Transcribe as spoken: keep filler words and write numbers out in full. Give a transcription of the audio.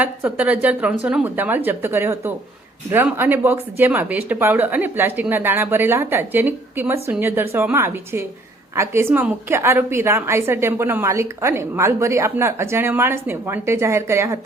સત્તર હજાર ત્રણસોનો મુદ્દામાલ જપ્ત કર્યો હતો. ડ્રમ અને બોક્સ, જેમાં વેસ્ટ પાવડર અને પ્લાસ્ટિકના દાણા ભરેલા હતા, જેની કિંમત શૂન્ય દર્શાવવામાં આવી છે. આ કેસમાં મુખ્ય આરોપી રામ આઈસર ટેમ્પોના માલિક અને માલ ભરી આપનાર અજાણ્યા માણસને વોન્ટેડ જાહેર કર્યા હતા.